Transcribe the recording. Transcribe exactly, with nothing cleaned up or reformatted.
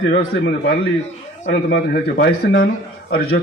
ವ್ಯವಸ್ಥೆ ಮುಂದೆ ಬರಲಿ ಅನ್ನೋದು ಮಾತ್ರ ಹೇಳಕ್ಕೆ ಬಯಸ್ತೇನೆ ನಾನು. ಅದ್ರ ಜೊತೆ.